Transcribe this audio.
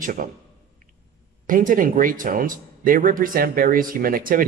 Of them. Painted in gray tones, they represent various human activities.